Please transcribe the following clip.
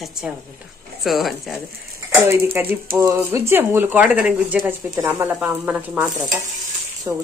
ಚಚ್ಚೆ ಉಂಟು. ಸೊ ಅಂಚ ಅದು. ಸೊ ಇದು ಕಜಿಪ್ಪು ಗುಜ್ಜೆ ಮೂಲು ಕೋಡೆದನೆ ಗುಜ್ಜೆ ಕಚ್ಪಿತ್ತು ನಮ್ಮಲ್ಲಪ್ಪ ಅಮ್ಮನಕ್ಕೆ ಮಾತ್ರ. ಸೊ.